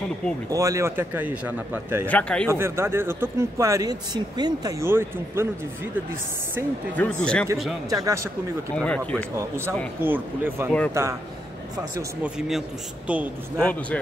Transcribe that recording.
Do público. Olha, eu até caí já na plateia. Já caiu? Na verdade, eu tô com 40, 58, um plano de vida de 127. 1.200 anos. Te agacha comigo aqui para uma coisa. Ó, usar o corpo, levantar, fazer os movimentos todos, né? Todos, é.